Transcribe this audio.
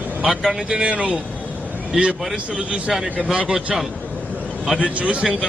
అక్కడి నుంచి నేను ఈ పరిస్థితులు చూశాను, ఇక్కడ దాకా వచ్చాను. అది చూసిన.